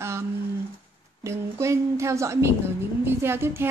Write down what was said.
Đừng quên theo dõi mình ở những video tiếp theo.